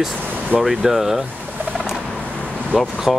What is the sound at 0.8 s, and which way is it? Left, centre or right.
Speech, centre.